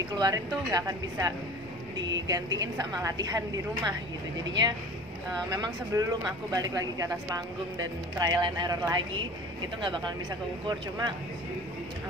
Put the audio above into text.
Dikeluarin tuh nggak akan bisa digantiin sama latihan di rumah gitu. Jadinya memang sebelum aku balik lagi ke atas panggung dan trial and error lagi, itu nggak bakalan bisa keukur. Cuma